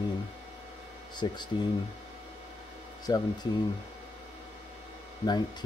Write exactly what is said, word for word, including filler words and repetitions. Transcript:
sixteen, seventeen, nineteen.